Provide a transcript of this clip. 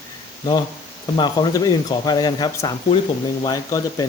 เนาะถ้ามาความน่าจะเป็นอื่นขออภัยแล้วกันครับ 3 คู่ที่ผมเล็งไว้ก็จะเป็น